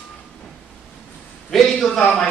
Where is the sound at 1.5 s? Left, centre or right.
Centre.